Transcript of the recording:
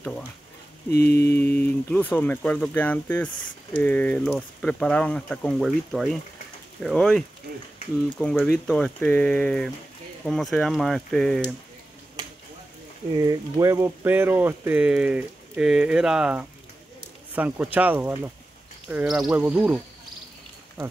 Y incluso me acuerdo que antes los preparaban hasta con huevito ahí. Hoy con huevito, ¿cómo se llama? Huevo, pero era sancochado, era huevo duro.